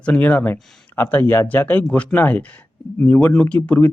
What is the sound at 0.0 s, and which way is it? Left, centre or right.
Speech, centre.